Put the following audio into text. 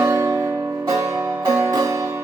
(no speech)